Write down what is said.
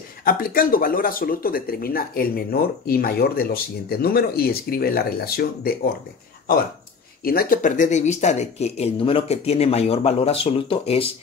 Aplicando valor absoluto, determina el menor y mayor de los siguientes números y escribe la relación de orden. Ahora, y no hay que perder de vista de que el número que tiene mayor valor absoluto es